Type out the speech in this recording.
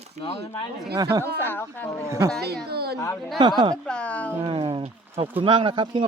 น้องใช่ไหมเนี่ย น้องสาวค่ะ เกิน ครับ อยู่หน้ารถหรือเปล่า ขอบคุณมากนะครับที่มา